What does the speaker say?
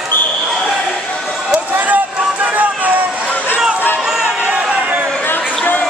Rotate up, rotate up, man.